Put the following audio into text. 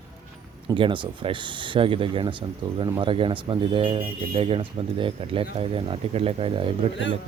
ಗೆಣಸು ಫ್ರೆಶ್ ಆಗಿದೆ. ಗೆಣಸಂತೂ ಮರ ಗೆಣಸು ಬಂದಿದೆ, ಗೆಡ್ಡೆ ಗೆಣಸು ಬಂದಿದೆ, ಕಡಲೆಕಾಯಿ ಇದೆ, ನಾಟಿ ಕಡಲೆಕಾಯಿ ಇದೆ, ಹೈಬ್ರಿಡ್ ಕಡಲೆಕಾಯಿ.